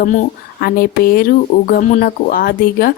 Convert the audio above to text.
అనే పేరు ఉగమునకు ఆదిగా.